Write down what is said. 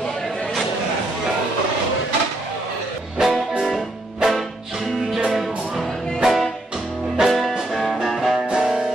Tuesday morning.